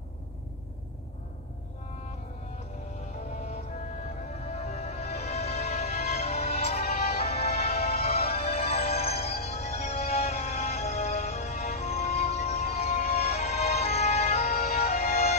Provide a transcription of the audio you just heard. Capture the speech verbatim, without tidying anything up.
(no speech)